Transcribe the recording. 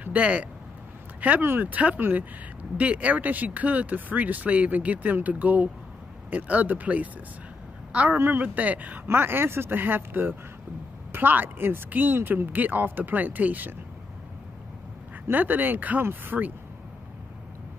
That Harriet Tubman did everything she could to free the slave and get them to go in other places. I remember that my ancestors have to plot and scheme to get off the plantation. Nothing didn't come free.